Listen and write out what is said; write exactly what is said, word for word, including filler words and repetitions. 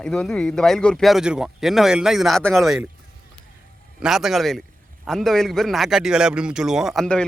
இது வந்து இந்த வயலுக்கு ஒரு பேர் வச்சுருக்கோம். என்ன வயல்னா இது நாத்தங்கால் வயல். நாத்தங்கால் வயல். அந்த வயலுக்கு பேர் நாக்காட்டி வேலை அப்படின்னு சொல்லுவோம். அந்த வயல்.